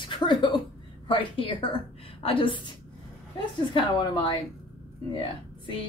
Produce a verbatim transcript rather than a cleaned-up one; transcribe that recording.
Screw right here. I just, that's just kind of one of my, yeah. See?